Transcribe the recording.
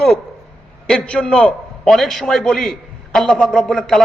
এর জন্য অনেক সময় বলি, আল্লাহ পাক রব্বুল।